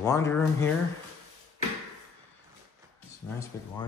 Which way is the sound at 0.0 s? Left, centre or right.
Centre.